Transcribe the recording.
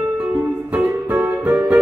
(no speech)